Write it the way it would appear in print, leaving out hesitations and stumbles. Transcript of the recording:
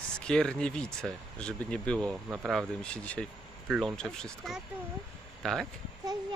Skierniewice, żeby nie było, naprawdę mi się dzisiaj plącze wszystko. Tak?